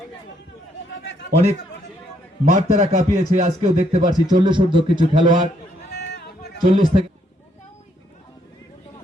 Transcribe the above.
অনেক মাঠ তারা কাঁপিয়েছে। আজকেও দেখতে পাচ্ছি 40 ঊর্ধ্ব কিছু খেলোয়াড়, 40 থেকে।